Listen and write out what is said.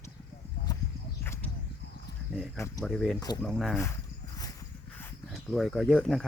นี่ครับบริเวณโคกหนองนา กล้วยก็เยอะนะครั